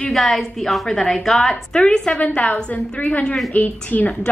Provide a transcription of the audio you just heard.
You guys the offer that I got, $37,318.